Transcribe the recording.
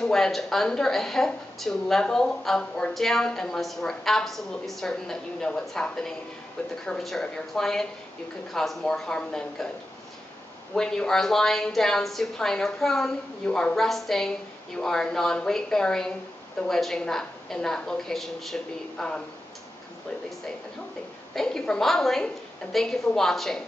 Wedge under a hip to level up or down unless you are absolutely certain that you know what's happening with the curvature of your client. You could cause more harm than good. When you are lying down supine or prone, you are resting, you are non-weight bearing. The wedging that in that location should be completely safe and healthy. Thank you for modeling, and thank you for watching.